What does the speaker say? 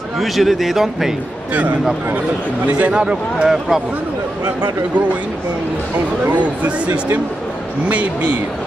Usually they don't pay treatment upfront. It's another problem. But growing of the system may be.